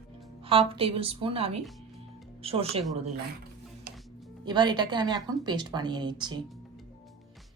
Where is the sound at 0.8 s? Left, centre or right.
Centre.